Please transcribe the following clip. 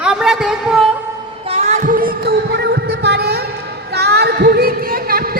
আমরা দেখব কার ঘুড়ি একটু উপরে উঠতে পারে, কার ঘুড়ি কে কাটতে।